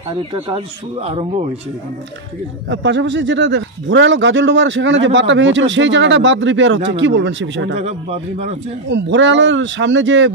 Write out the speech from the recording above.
আর একটা কাজ আরম্ভ হয়েছে এখানে, ঠিক আছে। পাশাপাশি যেটা ভোরে আলো গাজলডোবার সেখানে যে বাঁধটা ভেঙেছিল সেই জায়গাটা বাঁধ রিপেয়ার হচ্ছে, কি বলবেন সে বিষয়টা? কোন জায়গা বাঁধ রিপেয়ার হচ্ছে? ভোরে আলোর সামনে যে